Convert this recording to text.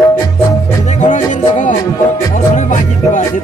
देखो, और थोड़े बाकी।